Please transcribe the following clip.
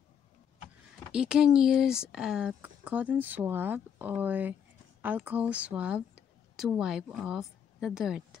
You can use a cotton swab or alcohol swab to wipe off the dirt.